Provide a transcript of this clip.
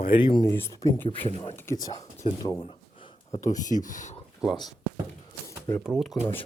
Рівної ступеньки взагалі немає, тільки ця центрована. А то всі, пф, клас. Вже проводку начав.